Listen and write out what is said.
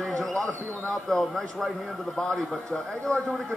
And a lot of feeling out, though. Nice right hand to the body, but Aguilar doing a good